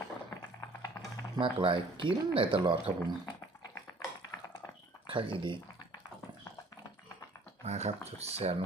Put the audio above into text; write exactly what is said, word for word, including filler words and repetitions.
มากหลายกินได้ตลอดครับผม คักอีดี มาครับแซ่บ